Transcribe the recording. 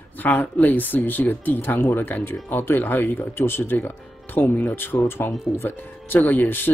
它类似于是一个地摊货的感觉。哦，对了，还有一个就是这个透明的车窗部分，这个也是。